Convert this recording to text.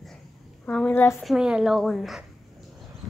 Mommy left me alone.